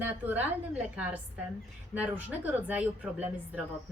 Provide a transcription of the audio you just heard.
Naturalnym lekarstwem na różnego rodzaju problemy zdrowotne.